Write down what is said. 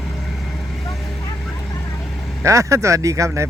สวัสดีครับนาย